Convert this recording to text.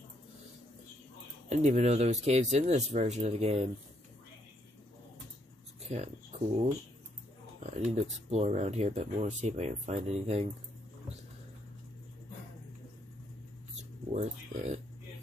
I didn't even know there was caves in this version of the game. It's kind of cool. I need to explore around here a bit more, see if I can find anything. It's worth it.